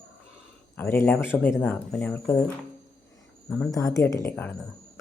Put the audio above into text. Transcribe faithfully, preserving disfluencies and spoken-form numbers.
അവരെല്ലാ വർഷവും വരുന്നതാണ്. പിന്നെ അവർക്കത്, നമ്മളിത് ആദ്യമായിട്ടല്ലേ കാണുന്നത്.